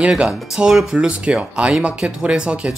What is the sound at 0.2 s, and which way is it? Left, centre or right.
Speech, centre.